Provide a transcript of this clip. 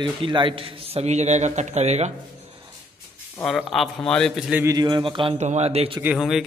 जो कि लाइट सभी जगह का कट करेगा। और आप हमारे पिछले वीडियो में मकान तो हमारा देख चुके होंगे।